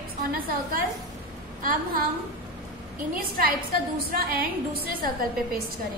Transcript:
On a circle. अब हम इन्हीं स्ट्राइप्स का दूसरा एंड दूसरे सर्कल पे पेस्ट करेंगे।